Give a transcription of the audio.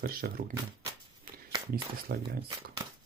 1 грудня. Місто Слов'янськ.